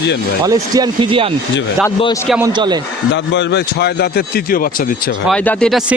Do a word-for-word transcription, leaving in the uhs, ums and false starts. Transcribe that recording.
ভাই। Holstein Friesian. জি ভাই। দাঁত বয়স কেমন চলে? দাঁত বয়স ভাই ছয় দাঁতের তৃতীয় বাচ্চা দিচ্ছে ভাই। ছয় দাঁতে এটা।